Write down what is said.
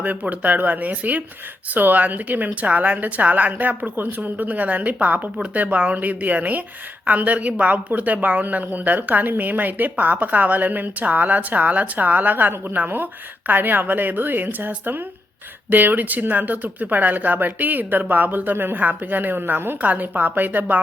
పుడతాడు అనేసి. సో అందుకే మేము చాలా అంటే చాలా, అంటే అప్పుడు కొంచెం ఉంటుంది కదండి, పాప పుడితే బాగుండిద్ది అని. అందరికీ బాబు పుడితే బాగుండు అనుకుంటారు, కానీ మేమైతే పాప కావాలని మేము చాలా చాలా చాలాగా అనుకున్నాము. కానీ అవ్వలేదు. ఏం చేస్తాం, దేవుడిచ్చిన దాంతో తృప్తి పడాలి కాబట్టి ఇద్దరు బాబులతో మేము హ్యాపీగానే ఉన్నాము. కానీ పాప అయితే బాగుంది.